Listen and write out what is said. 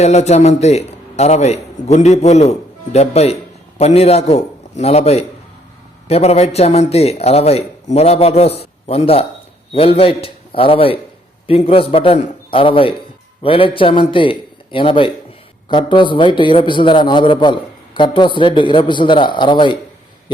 Yellow చామంతి 60, గుండీ పూలు 70, పన్నీరాకు 40, paper white చామంతి 60, మురాబాద్ rose 100, velvet 60, pink rose button 60, violet చామంతి 80. Cut rose white 20 పీసుల ధర 40 రూపాయలు. Cut rose red 20 పీసుల ధర 60.